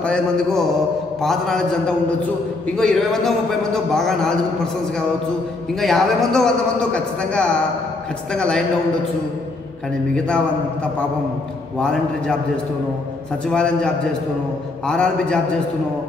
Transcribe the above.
15 మందికో పాత నాలెడ్జ్ అంతా ఉండొచ్చు. ఇంకో 20 మందో 30 మందో బాగా నాలెడ్జబుల్ పర్సన్స్ కావచ్చు. ఇంకా 50 మందో 100 మందో ఖచ్చితంగా లైన్లో ఉండొచ్చు. కానీ మిగతా అంతా పాపం వాలంటరీ జాబ్ చేస్తూనో, సచివాలయం జాబ్ చేస్తూనో, ఆర్ఆర్బి జాబ్ చేస్తూనో.